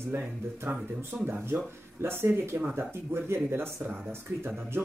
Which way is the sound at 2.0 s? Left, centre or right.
Right.